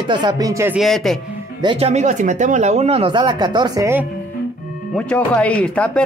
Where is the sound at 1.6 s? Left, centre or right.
Right.